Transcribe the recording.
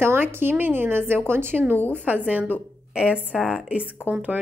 Então, aqui, meninas, eu continuo fazendo esse contorno.